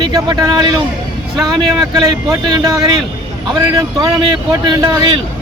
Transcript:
அறிவிக்கப்பட்ட நாளிலும் இஸ்லாமிய மக்களை போற்றுகின்ற வகையில், அவர்களிடம் தோழமையை போற்றுகின்ற வகையில்.